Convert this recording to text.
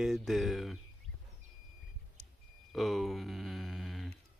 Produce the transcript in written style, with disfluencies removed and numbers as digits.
The.